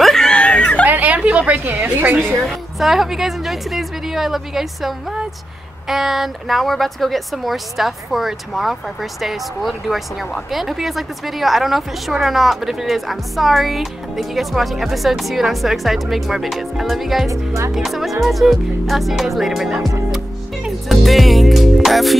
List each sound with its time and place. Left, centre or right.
0.0 s a sound: centre
0.8 s a sound: right
1.6 s a woman's voice: right
2.4 s a woman's voice: centre
17.3 s speech: right
17.7 s a woman's voice: centre
20.6 s music: centre